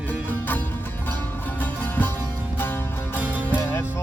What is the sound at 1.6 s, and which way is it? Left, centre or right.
Music, left.